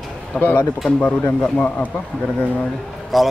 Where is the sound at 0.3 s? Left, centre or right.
Left.